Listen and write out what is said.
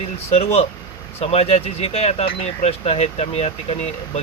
सर्व समाजाचे जे काही आता आम्ही प्रश्न आहेत ते आम्ही या ठिकाणी.